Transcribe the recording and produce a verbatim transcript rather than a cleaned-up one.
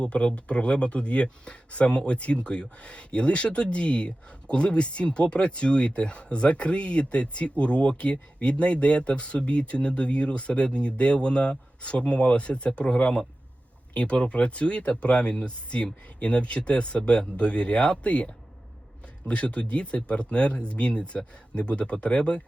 Проблема тут є з самооцінкою. І лише тоді, коли ви з цим попрацюєте, закриєте ці уроки, віднайдете в собі цю недовіру всередині, де вона сформувалася, ця програма, і пропрацюєте правильно з цим, і навчите себе довіряти, лише тоді цей партнер зміниться, не буде потреби.